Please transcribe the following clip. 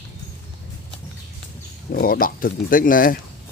អូដាក់ទឹកបន្តិចណែ។